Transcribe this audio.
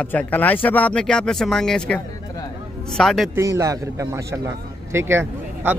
अच्छा कल भाई साहब आपने क्या पैसे मांगे इसके? 3.5 लाख रुपए माशाल्लाह। ठीक है। अब।